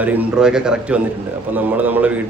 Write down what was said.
ഒരു ഇൻട്രോ ഒക്കെ കറക്റ്റ് വന്നിട്ടുണ്ട്. അപ്പോൾ നമ്മൾ നമ്മളെ വീട്ടിൽ.